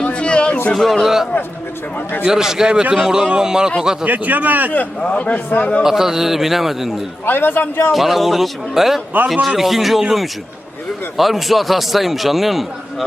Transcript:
Biz orada yarışı kaybettim, burada babam bana tokat attı. Geçemez. Ata dedi binemedin dedi. Ayvaz amca aldı. Bana vurdu. He? İkinci olduğum için. Halbuki at hastaymış, anlıyor musun?